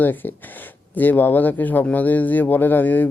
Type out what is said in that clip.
দেখে যে বাবা তাকে স্বপ্নাদেশ দিয়ে বলেন, আমি ওই।